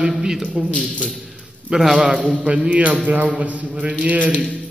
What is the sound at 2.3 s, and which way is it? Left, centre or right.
A man's voice, right.